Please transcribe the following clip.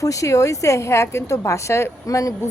খুশি হইছে, হ্যাঁ, কিন্তু ভাষায় মানে।